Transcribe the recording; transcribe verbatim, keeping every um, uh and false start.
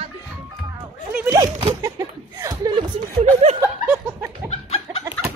Bili, bili. Lulubos, lulubos.